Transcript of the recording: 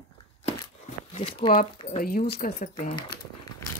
जिसको आप यूज़ कर सकते हैं।